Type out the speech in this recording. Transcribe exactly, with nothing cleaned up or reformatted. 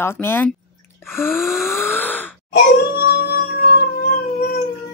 Dogman.